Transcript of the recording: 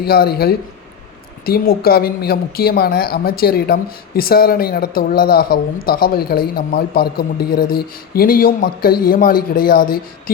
அதிகாரிகள் திமுகவின் மிக முக்கியமான அமைச்சரிடம் விசாரணை நடத்த உள்ளதாகவும் தகவல்களை நம்மால் பார்க்க முடிகிறது. இனியும் மக்கள் ஏமாளி கிடையாது.